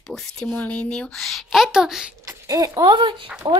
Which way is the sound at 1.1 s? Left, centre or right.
Centre.